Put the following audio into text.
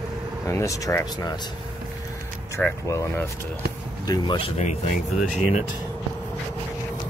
And this trap's not trapped well enough to do much of anything for this unit.